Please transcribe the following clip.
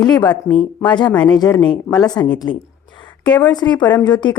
पहिली बातमी माझ्या मॅनेजरने मला सांगितली. केवळ श्री परमज्योती.